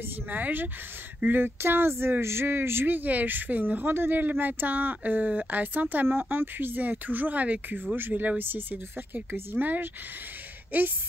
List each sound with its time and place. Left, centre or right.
0.3 s speech: right